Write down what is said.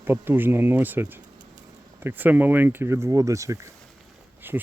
Потужно носять. Так це маленький відводочок. Що.